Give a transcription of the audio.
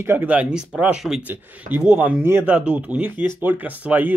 Никогда не спрашивайте, его вам не дадут. У них есть только свои.